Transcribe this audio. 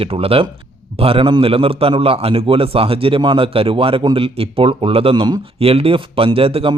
ുള്ളത്. ഭരണം നിലനിർത്താനുള്ള അനുകൂല സാഹചര്യമാണ് കരുവാരക്കുണ്ടിൽ ഇപ്പോൾ ഉള്ളതെന്നും LDF panchayat.